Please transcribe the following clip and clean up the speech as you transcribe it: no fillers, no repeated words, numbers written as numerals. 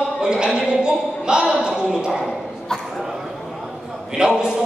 Wa yu'allimukum ma lam takunu ta'lamun. We know this.